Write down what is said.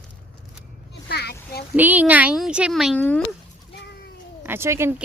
ปากแล้ว นี่ไงใช่ไหม ได้ อ่ะช่วยกัน